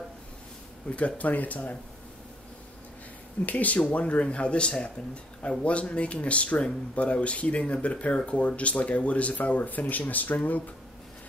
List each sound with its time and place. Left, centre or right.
0.8 s speech: left
3.4 s speech: left